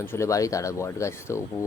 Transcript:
অঞ্চলে বাড়ি, তারা বটগাছ তো উপভোগ।